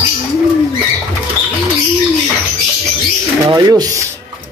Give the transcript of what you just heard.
Ayos.